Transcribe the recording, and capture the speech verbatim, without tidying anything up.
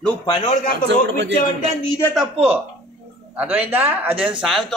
నువ్వు పనోడికి అంత లోకం ఇచ్చావంటే నీదే తప్పు. అర్థమైందా? అదేం సామెత.